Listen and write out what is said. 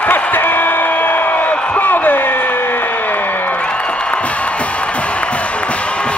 Touchdown, Spalding!